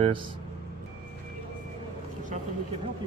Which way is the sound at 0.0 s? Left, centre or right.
Centre.